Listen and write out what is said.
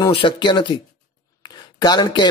શક્ય નથી, કારણ કે.